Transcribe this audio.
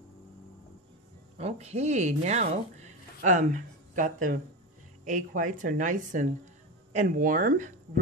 Okay, now got the egg whites are nice and warm.